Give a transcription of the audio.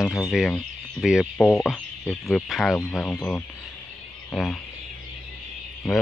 ថាវាពកវាផើមបាទបងប្អូនបាទ។